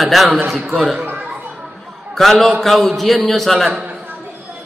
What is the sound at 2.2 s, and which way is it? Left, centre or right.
A man's voice, centre.